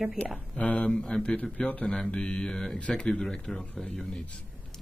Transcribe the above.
Piot. I'm Peter Piot, and I'm the Executive Director of UNAIDS.